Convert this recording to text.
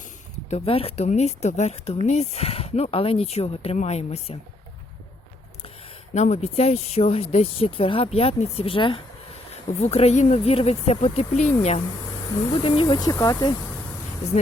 То вверх, то вниз, то вверх, то вниз. Ну, але нічого, тримаємося. Нам обіцяють, що десь з четверга, п'ятниці вже в Україну вірветься потепління. Будемо його чекати. З